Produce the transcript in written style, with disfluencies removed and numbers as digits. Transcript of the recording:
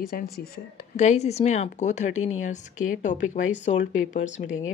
And CSAT। Guys, इसमें आपको 13 years के topic wise solve papers मिलेंगे।